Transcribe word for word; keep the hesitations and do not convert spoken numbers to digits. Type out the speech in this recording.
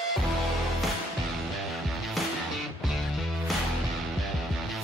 (no speech)